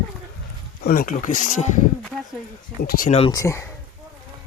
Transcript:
অনেক লোক এসছে, উঠছে নামছে।